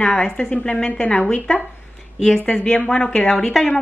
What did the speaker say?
Nada, este es simplemente en agüita y este es bien bueno, que ahorita yo me